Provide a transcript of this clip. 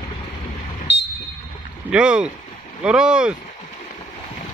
Yo, lurus.